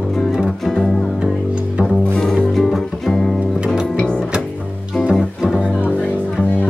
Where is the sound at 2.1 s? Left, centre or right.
Centre.